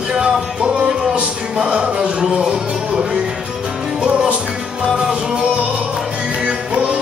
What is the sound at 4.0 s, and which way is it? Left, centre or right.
Music, right.